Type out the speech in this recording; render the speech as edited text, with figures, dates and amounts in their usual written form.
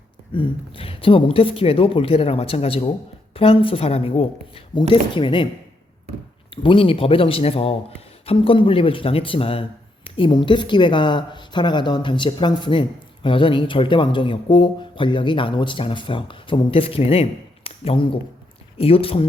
참고로 몽테스키외도 볼테르랑 마찬가지로 프랑스 사람이고, 몽테스키외는 본인이 법의 정신에서 삼권 분립을 주장했지만 이 몽테스키외가 살아가던 당시의 프랑스는 여전히 절대 왕정이었고 권력이 나누어지지 않았어요. 그래서 몽테스키외는 영국, 이웃.